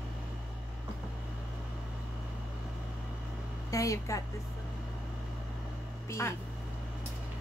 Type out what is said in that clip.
Now you've got this little bead.